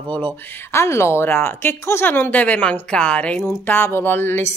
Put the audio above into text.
Allora, che cosa non deve mancare in un tavolo allestito?